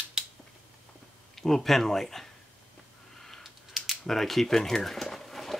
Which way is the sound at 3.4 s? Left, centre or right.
Centre.